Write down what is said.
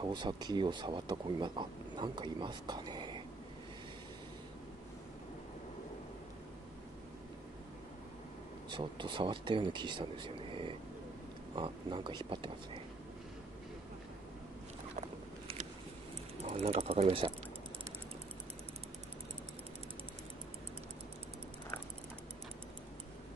竿先を触った子います。あ、なんかいますかね。ちょっと触ったような気したんですよね。あ、なんか引っ張ってますね。あ、なんかかかりました。